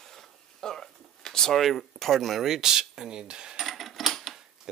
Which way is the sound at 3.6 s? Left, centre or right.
Centre.